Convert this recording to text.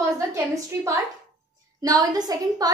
Was the chemistry part. Now in the second part.